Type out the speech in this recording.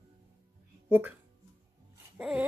Look.